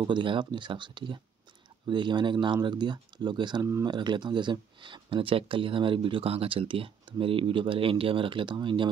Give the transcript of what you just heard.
को दिखाएगा अपने हिसाब से, ठीक है। अब देखिए मैंने एक नाम रख दिया, लोकेशन में रख लेता हूँ। जैसे मैंने चेक कर लिया था मेरी वीडियो कहाँ कहाँ चलती है, तो मेरी वीडियो पहले इंडिया में रख लेता हूँ। इंडिया में।